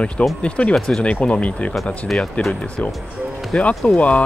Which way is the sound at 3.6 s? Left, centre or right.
Left.